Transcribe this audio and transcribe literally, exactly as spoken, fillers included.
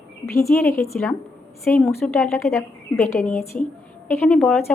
ভিজিয়ে রেখেছিলাম, সেই মুসুর ডালটাকে দেখো বেটে নিয়েছি। এখানে বড়।